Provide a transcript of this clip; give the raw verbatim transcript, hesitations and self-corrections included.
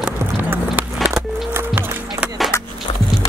No. Like this.